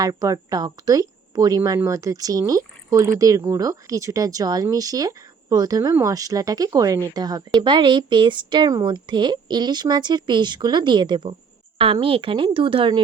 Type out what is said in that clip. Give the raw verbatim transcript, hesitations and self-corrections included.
তারপর টক দই, পরিমাণ মতো চিনি, হলুদের গুঁড়ো, কিছুটা জল মিশিয়ে প্রথমে মশলাটাকে করে নিতে হবে। এবার এই পেস্টটার মধ্যে ইলিশ মাছের পিসগুলো দিয়ে দেব। আমি এখানে দু ধরনের।